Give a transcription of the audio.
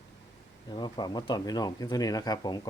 เดี๋ยวมาฝากมาตอนพี่น้องเพียงเท่านี้นะครับผม